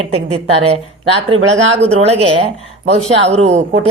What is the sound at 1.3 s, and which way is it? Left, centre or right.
Speech, right.